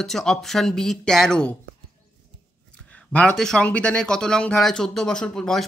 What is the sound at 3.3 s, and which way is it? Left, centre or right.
Speech, centre.